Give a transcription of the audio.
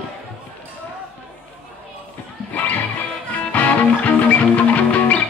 (no speech)